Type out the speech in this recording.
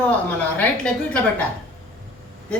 మన right leg ఇట్లా పెట్టాలి.